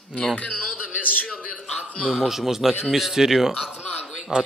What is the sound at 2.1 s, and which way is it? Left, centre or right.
Speech, centre.